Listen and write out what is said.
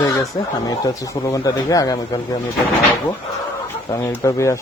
হয়ে গেছে। আমি এটা হচ্ছে 16 ঘন্টা রেখে আগামীকালকে আমি এটা খাওয়াবো। তো আমি এইভাবে।